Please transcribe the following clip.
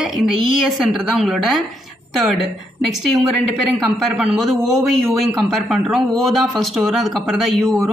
இந்த இஎஸ்ன்றது தான் உங்களோட தேர்டு. நெக்ஸ்ட் இவங்க ரெண்டு பேரையும் கம்பேர் பண்ணும்போது ஓவையும் யூவையும் கம்பேர் பண்ணுறோம். ஓ தான் ஃபர்ஸ்ட் வரும், அதுக்கப்புறம் தான் யூ வரும்.